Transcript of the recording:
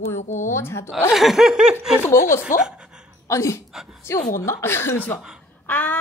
요거 자두. 벌써 먹었어? 아니, 씹어 먹었나? 잠시만. 아.